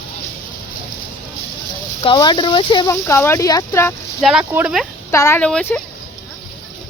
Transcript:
কাওয়াড রয়েছে এবং কাওয়াড যাত্রা যারা করবে তারা রয়েছে।